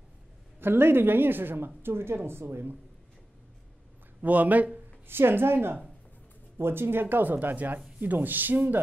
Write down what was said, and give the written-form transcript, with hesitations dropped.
很累的原因是什么？就是这种思维嘛。我们现在呢，我今天告诉大家一种新的。